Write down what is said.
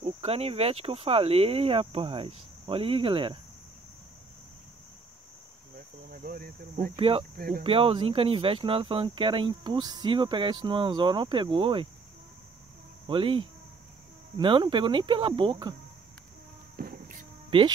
O canivete que eu falei, rapaz. Olha aí, galera. O piauzinho canivete que nós falando que era impossível pegar isso no anzol, não pegou, ué. Olha aí. Não, não pegou nem pela boca. Peixe.